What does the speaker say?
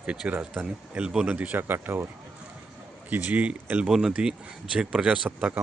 राजधानी एल्बो नदीच्या काठावर, की जी एल्बो नदी झेक प्रजासत्ताका.